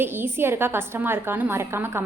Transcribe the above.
ஈஸியாக இருக்கா கஷ்டமாக இருக்கான்னு மறக்காமல்.